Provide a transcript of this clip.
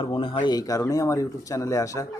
মনে হয় এই কারণেই আমার ইউটিউব চ্যানেলে আসা।